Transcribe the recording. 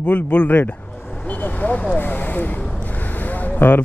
Bull red. और।